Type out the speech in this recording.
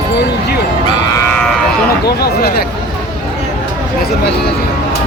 গরু কি কোনো দোষ আছে?